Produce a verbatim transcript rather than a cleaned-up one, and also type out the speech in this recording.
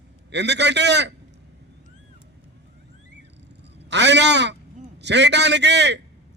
ఎందుకంటే ఆయన చేయటానికి.